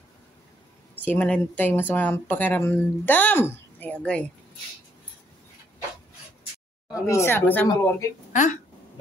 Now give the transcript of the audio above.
Si Malantay masama ang pakiramdam. Ay, agay. Bisa, kasama. Ha?